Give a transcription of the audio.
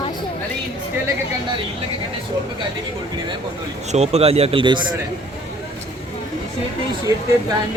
Shop കാലിയാക്കൽ guys.